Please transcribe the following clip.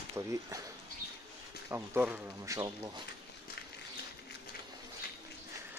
الطريق أمطار ما شاء الله.